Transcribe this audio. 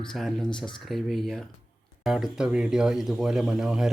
ചാനലൊന്ന് സബ്സ്ക്രൈബ് ചെയ്യുക. അടുത്ത വീഡിയോ ഇതുപോലെ മനോഹര.